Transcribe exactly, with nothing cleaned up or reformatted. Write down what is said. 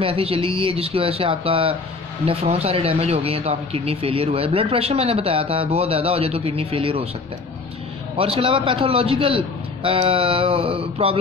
ऐसी चली गई है जिसकी वजह से आपका नेफ्रॉन सारे डैमेज हो गए हैं, तो आपकी किडनी फेलियर हुआ है। ब्लड प्रेशर मैंने बताया था बहुत ज़्यादा हो जाए तो किडनी फेलियर हो सकता है। और इसके अलावा पैथोलॉजिकल प्रॉब्लम।